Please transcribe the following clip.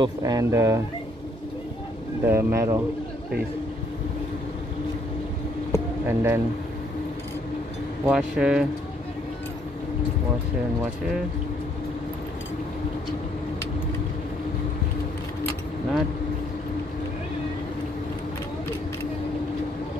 And the metal piece, and then washer, washer and washer, nut.